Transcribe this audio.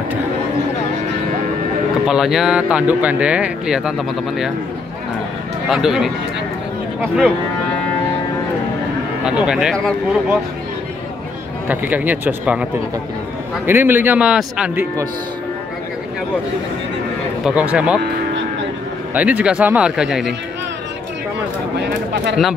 Kepalanya tanduk pendek, kelihatan teman-teman ya. Nah, tanduk ini. Mas Bro. Tanduk pendek. Bos. Kaki-kakinya jos banget ini kakinya. Ini miliknya Mas Andi, bos. Bokong semok. Nah, ini juga sama harganya ini.